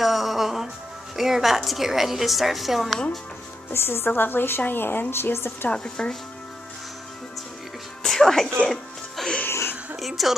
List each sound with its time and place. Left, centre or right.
0.0 s music: centre
1.1 s a woman's voice: centre
3.7 s a woman's voice: left
4.1 s a woman's voice: left
5.7 s speech: centre
8.0 s music: centre
9.5 s a sound: left
9.9 s speech: centre